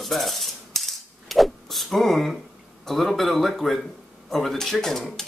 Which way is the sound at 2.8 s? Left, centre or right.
Centre.